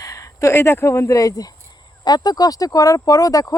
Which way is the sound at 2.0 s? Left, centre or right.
Left.